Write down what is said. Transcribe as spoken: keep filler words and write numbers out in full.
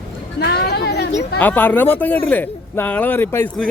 ആ പറഞ്ഞ മൊത്തം കേട്ടില്ലേ? നാളെ വരെ ഇപ്പൊ ഐസ്ക്രീം.